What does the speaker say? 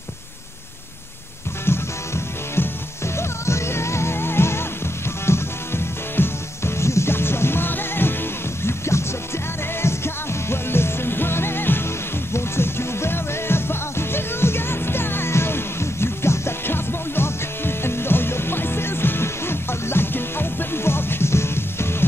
Oh yeah! You got your money, you got your daddy's car. Well, listen, honey, won't take you very far. You got style, you got that Cosmo look, and all your vices are like an open book.